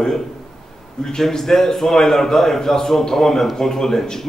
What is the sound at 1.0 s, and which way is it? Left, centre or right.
A man's voice, centre.